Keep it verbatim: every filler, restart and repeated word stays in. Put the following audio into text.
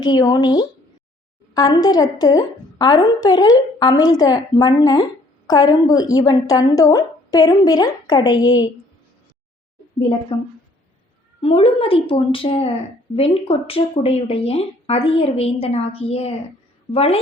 யோனி அந்தரத்து அரும்பெறல் அமிழ்த மன்ன கரும்பு இவன் தந்தோன் பெரும்பிறங் கடையே. விளக்கம்: முழுமதி போன்ற வெண்கொற்றக் குடையுடைய அதியர் வேந்தனாகிய வளை.